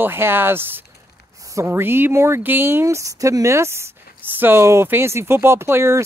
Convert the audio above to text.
Has 3 more games to miss. So fantasy football players,